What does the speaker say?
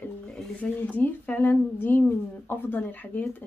اللي زي دي. فعلا دي من أفضل الحاجات.